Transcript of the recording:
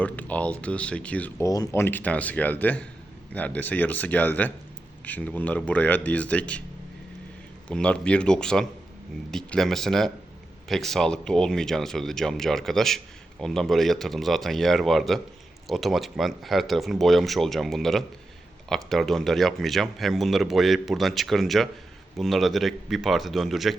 4, 6, 8, 10, 12 tanesi geldi. Neredeyse yarısı geldi. Şimdi bunları buraya dizdik. Bunlar 1.90 diklemesine pek sağlıklı olmayacağını söyledi camcı arkadaş. Ondan böyle yatırdım. Zaten yer vardı. Otomatikman her tarafını boyamış olacağım bunların. Aktar dönder yapmayacağım. Hem bunları boyayıp buradan çıkarınca bunlara direkt bir parti döndürecek.